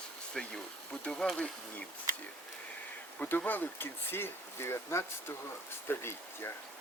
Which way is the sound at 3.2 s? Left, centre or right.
Left.